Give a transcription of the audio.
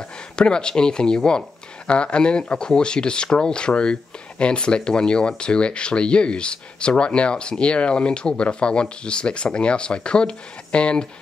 Pretty much anything you want. And then of course you just scroll through and select the one you want to actually use. So right now it's an air elemental, but if I wanted to select something else I could. And